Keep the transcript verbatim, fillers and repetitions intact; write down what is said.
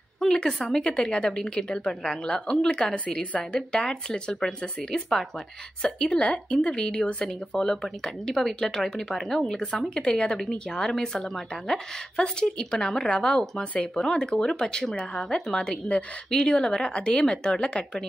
உங்களுக்கு சமைக்க தெரியாது அப்படின்னு கிண்டல் பண்ணுறாங்களா? உங்களுக்கான சீரீஸ் தான் இது, Dad's Little Princess series part one. So இதில் இந்த வீடியோஸை நீங்கள் ஃபாலோ பண்ணி கண்டிப்பாக வீட்டில் ட்ரை பண்ணி பாருங்கள். உங்களுக்கு சமைக்க தெரியாது அப்படின்னு யாருமே சொல்ல மாட்டாங்க. ஃபஸ்ட்டு இப்போ நாம் ரவா உப்புமா செய்ய போகிறோம். அதுக்கு ஒரு பச்சை மிளகாவை இந்த மாதிரி இந்த வீடியோவில் வர அதே மெத்தடில் கட் பண்ணி